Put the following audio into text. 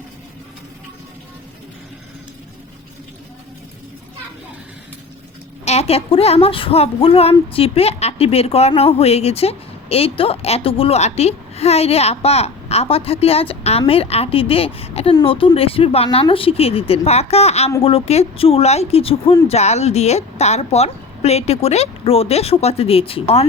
এক এক করে আমার সবগুলো আম চিপে আটি বের করানো হয়ে গেছে। এই তো এতগুলো আটি। হায় রে আপা, আপা থাকলে আজ আমের আটি দিয়ে একটা নতুন রেসিপি বানানো শিখিয়ে দিতেন। পাকা আমগুলোকে চুলায় কিছুক্ষণ জাল দিয়ে তারপর প্লেটে করে রোদে শুকাতে দিয়েছি।